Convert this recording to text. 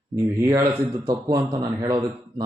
ನೀವು ಹೀಯಾಳಿಸಿದ್ದು ತಪ್ಪು ಅಂತ ನಾನು ಹೇಳೋದಕ್ಕೆ.